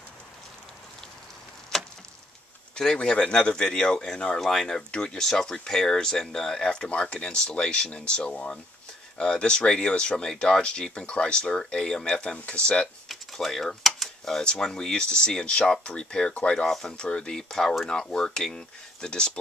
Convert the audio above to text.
Today we have another video in our line of do-it-yourself repairs and aftermarket installation and so on. This radio is from a Dodge, Jeep, and Chrysler AM/FM cassette player. It's one we used to see in shop for repair quite often for the power not working, the display.